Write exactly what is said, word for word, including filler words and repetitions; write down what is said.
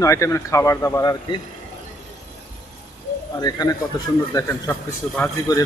আইটেমের খাবার দাবার আর কি। আর এখানে কত সুন্দর দেখেন সবকিছু ভাজি করে।